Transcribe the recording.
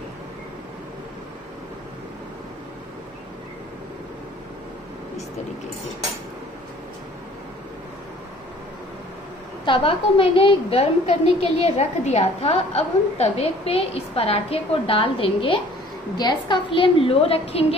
इस तरीके से। तवा को मैंने गर्म करने के लिए रख दिया था। अब हम तवे पे इस पराठे को डाल देंगे। गैस का फ्लेम लो रखेंगे।